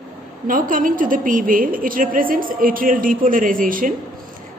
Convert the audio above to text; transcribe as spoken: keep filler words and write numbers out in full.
Now coming to the P wave, it represents atrial depolarization.